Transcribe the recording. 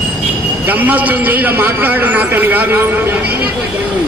దమ్మస్తుంది, ఇక మాట్లాడు నాతని కాదు.